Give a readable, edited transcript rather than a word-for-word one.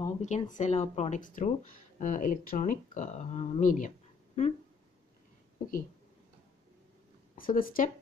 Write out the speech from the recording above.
How we can sell our products through electronic medium. Okay, so the step